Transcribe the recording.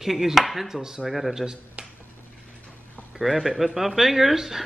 Can't use utensils, so I got to just grab it with my fingers.